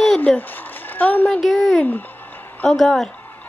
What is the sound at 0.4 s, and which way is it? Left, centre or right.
Speech, left.